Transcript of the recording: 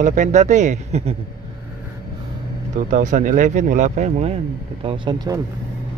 Wala pa yan dati eh. 2011, wala pa yan mga yan. 2012.